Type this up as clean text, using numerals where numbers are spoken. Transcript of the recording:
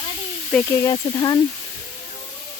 পেকে গেছে ধান।